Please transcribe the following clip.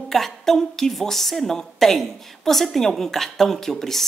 Cartão que você não tem. Você tem algum cartão que eu preciso?